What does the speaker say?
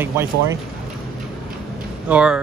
Like white flooring? Or.